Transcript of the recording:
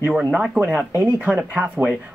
You are not going to have any kind of pathway.